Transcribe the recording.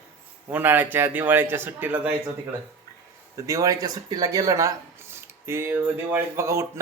उन्हाळ्याच्या दिवाळीच्या सुट्टीला जायचं तिकडं. तर दिवाळीच्या सुट्टीला गेलं ना, ते दिवाळीत बघा उठणं.